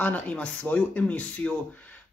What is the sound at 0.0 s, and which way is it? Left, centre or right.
Speech, left.